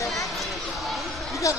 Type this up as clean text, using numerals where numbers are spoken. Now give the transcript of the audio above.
You got